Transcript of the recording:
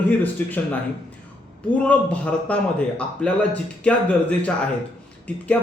Restriction नाही. पूर्ण भारतामध्ये आपल्याला जितक्या गरजेच्या आहेत तितक्या.